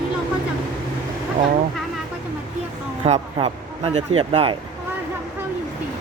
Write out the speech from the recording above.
นี่เราก็จะถ้าเกิดลูกค้ามาก็จะมาเทียบเอา ครับครับน่าจะเทียบได้ เพราะว่าเราเข้าอยู่สี่